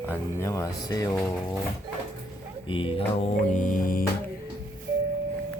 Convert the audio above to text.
안녕하세요. 이하온이.